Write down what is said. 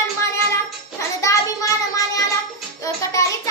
मान्याला, छानदा अभिमान मान्याला, कटारीचा.